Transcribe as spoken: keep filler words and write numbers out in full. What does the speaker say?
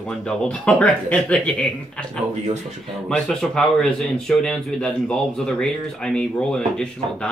One double dollar at the end of the game. What were your special powers? My special power is in showdowns that involves other raiders, I may roll an additional die.